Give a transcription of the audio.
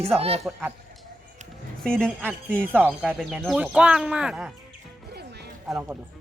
2เนี่ยกดอัด C1 อัด C2 กลายเป็น manual อุ้ยกว้างมาก อ่ะลองกดดู